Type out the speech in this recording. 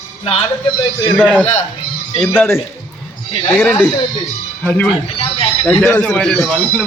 എന്താണ്, എങ്ങനെയുണ്ട്? അടിപൊളി. രണ്ട് മത്സരത്തിൽ.